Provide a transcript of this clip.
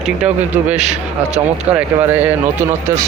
লাইটিংটাও কিন্তু বেশ চমৎকার, একেবারে নতুনত্বের।